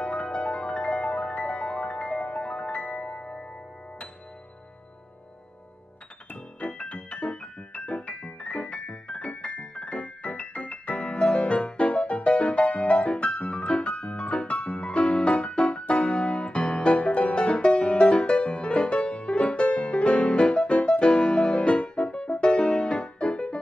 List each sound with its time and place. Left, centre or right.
0.0 s music: left
6.3 s music: left